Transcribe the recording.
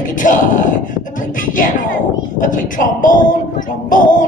Guitar, I play piano, I play trombone.